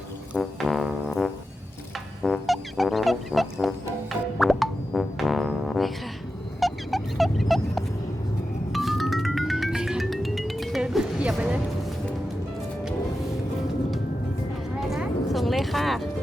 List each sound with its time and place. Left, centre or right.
0.3 s brass instrument: centre
2.2 s music: centre
6.6 s a sound: centre
8.7 s music: centre
11.2 s music: centre
14.8 s a sound: centre